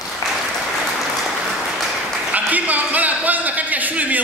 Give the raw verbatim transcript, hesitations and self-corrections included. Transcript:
Akiba mara ya kwanza kati ya shule mia.